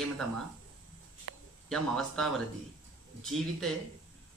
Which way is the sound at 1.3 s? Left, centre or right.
Right.